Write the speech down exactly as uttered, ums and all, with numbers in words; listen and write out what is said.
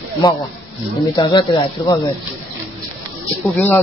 Mɔ kwa. Ni mitanzo tela triko ve. Kufinga.